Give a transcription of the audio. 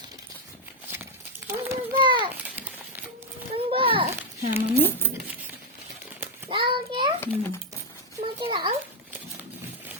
হ্যাঁ মাম্মি। হুম।